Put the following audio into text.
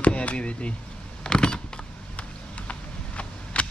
Okey, habis bateri.